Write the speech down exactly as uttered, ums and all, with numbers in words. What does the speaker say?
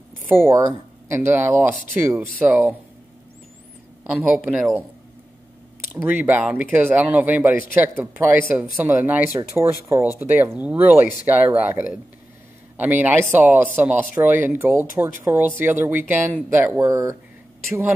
Four, and then I lost two, so I'm hoping it'll rebound, because I don't know if anybody's checked the price of some of the nicer torch corals, but they have really skyrocketed. I mean, I saw some Australian gold torch corals the other weekend that were two hundred.